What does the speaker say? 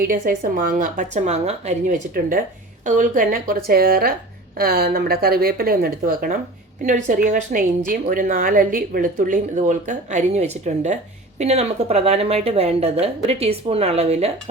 Medium size മാങ്ങ, പച്ച മാങ്ങ അരിഞ്ഞു വെച്ചിട്ടുണ്ട്. അതുപോലെ തന്നെ കുറച്ചേറെ നമ്മുടെ കറിവേപ്പില ഒന്ന് എടുത്ത് വെക്കണം. പിന്നെ ഒരു ചെറിയ കഷ്ണം ഇഞ്ചിയും ഒരു 4 അല്ലി വെളുത്തുള്ളിയും ഇതുപോലത്തെ അരിഞ്ഞു വെച്ചിട്ടുണ്ട്. പിന്നെ നമുക്ക് പ്രധാനമായിട്ട് വേണ്ടത് 1 ടീസ്പൂൺ അളവിൽ